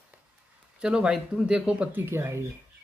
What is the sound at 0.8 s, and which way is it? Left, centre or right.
Speech, centre.